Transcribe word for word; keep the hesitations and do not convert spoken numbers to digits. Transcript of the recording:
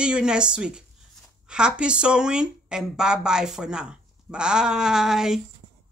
You next week. Happy sewing and bye-bye for now. Bye.